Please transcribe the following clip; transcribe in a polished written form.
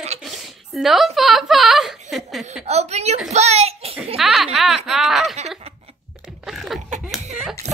No, Papa. Open your butt. Ah, ah, ah.